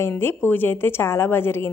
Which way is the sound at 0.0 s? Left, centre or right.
Left.